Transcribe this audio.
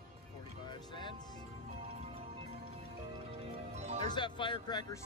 45 cents. There's that firecracker.